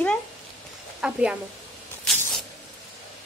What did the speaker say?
Apriamo.